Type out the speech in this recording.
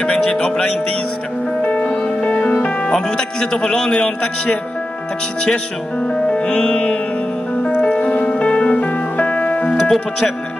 Będzie dobra indyjska. On był taki zadowolony, on tak się cieszył. To było potrzebne.